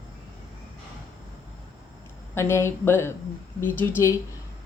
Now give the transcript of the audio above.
અને બીજું જે.